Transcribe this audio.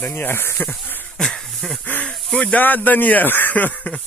Daniel. Cuidado, Daniel.